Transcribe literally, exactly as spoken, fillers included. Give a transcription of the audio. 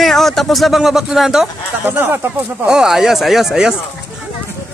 Oh, tapos na bang mabakunahan to? Tapos na, tapos na po. Oh, ayos, ayos, ayos.